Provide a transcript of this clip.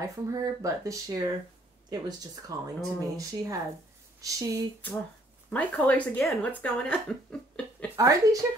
From her, but this year it was just calling to me. My colors again. What's going on? Are these your